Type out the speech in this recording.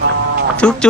จุ๊บ